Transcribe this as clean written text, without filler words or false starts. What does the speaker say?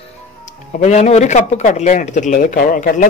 അപ്പോൾ ഞാൻ ഒരു കപ്പ് കടലയാണ് എടുത്തിട്ടുള്ളത്. കടല.